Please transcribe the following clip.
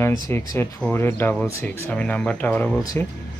9684866। আমি নাম্বারটা আবারও বলছি,